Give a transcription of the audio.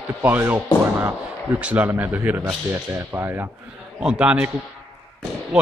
Paljon joukkueena ja yksilöillä menty hirveästi eteenpäin. Ja on tää niinku.